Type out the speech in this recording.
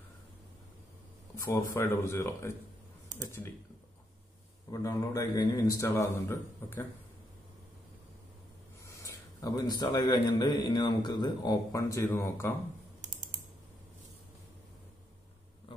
4500 HD. അപ്പോൾ download ആയി കഴിഞ്ഞു, ഇൻസ്റ്റാൾ ആകുന്നുണ്ട്. ഓക്കെ, അപ്പോൾ ഇൻസ്റ്റാൾ ആയി കഴിഞ്ഞിട്ടുണ്ട്. ഇനി നമുക്കിത് ഓപ്പൺ ചെയ്ത് നോക്കാം.